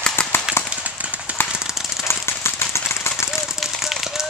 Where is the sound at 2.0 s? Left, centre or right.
Left.